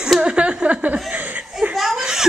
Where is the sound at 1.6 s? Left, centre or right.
Centre.